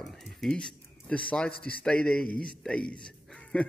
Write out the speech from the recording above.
If he decides to stay there, he stays.